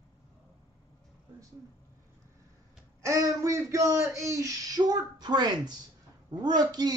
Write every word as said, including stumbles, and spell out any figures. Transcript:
And we've got a short print rookie.